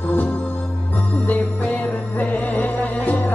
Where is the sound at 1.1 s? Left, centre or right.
Left.